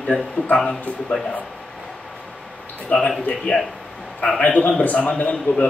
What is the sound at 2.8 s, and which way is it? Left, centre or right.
Speech, left.